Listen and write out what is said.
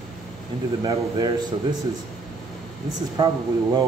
into the metal there. So this is probably low.